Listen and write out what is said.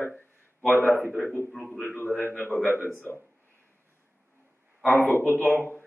Poate ar fi trecut lucrurile nebăgate în seamă. Am făcut-o.